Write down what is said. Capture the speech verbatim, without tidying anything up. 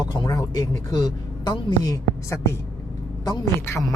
ของเราเองเนี่ยคือต้องมีสติ ต้องมีธรรมะ